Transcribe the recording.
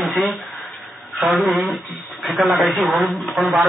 সব খেতে লাগাইছি, হোল হোল বার।